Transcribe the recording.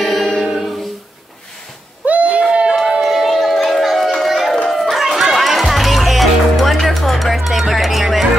So I'm having a wonderful birthday party with